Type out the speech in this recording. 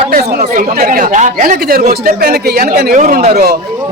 వెనక్కి జరుగు, స్టెప్ వెనక్కి, వెనకని ఎవరు ఉన్నారు?